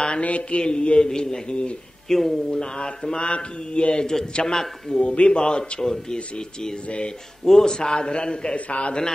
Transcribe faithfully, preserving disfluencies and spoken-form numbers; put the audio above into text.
आने के लिए भी नहीं। क्यों? आत्मा की ये जो चमक वो भी बहुत छोटी सी चीज है, वो साधन साधना।